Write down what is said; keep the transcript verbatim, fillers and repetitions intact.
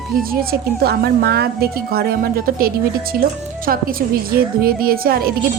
ভিজিয়েছে, কিন্তু আমার মা দেখি ঘরে আমার যত টেডি মেডি ছিল সব কিছু ভিজিয়ে ধুয়ে দিয়েছে। আর এদিকে।